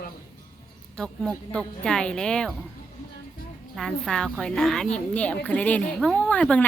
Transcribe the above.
ตกมกตกใจแล้ว หลานสาวคอยหนายิ้มแย้มขึ้นเลยเด้นี่โอ้ยเบิ่งหน้า